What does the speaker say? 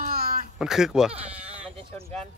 มันคึกบ่ มันจะชนกัน